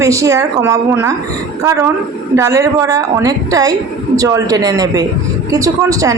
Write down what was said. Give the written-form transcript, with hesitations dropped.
বেশি আর কমাবো না, কারণ ডালের বড়া অনেকটাই জল টেনে নেবে। কিছুক্ষণ।